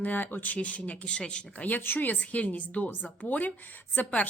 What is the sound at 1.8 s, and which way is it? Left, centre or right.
A woman's voice, left.